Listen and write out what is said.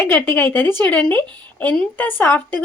గట్టిగా అవుతుంది. చూడండి ఎంత సాఫ్ట్గా.